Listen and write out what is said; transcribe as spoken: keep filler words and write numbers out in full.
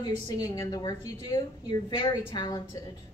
Your singing and the work you do. You're very talented.